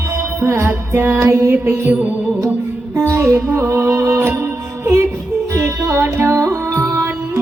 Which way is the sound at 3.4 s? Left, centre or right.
Right.